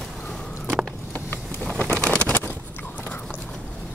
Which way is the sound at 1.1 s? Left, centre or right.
Left.